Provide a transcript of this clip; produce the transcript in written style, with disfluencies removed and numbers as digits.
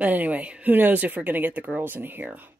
But anyway, who knows if we're going to get the girls in here.